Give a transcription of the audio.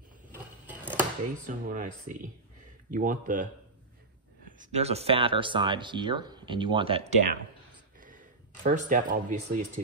Based on what I see, you want there's a fatter side here, and you want that down. First step, obviously, is to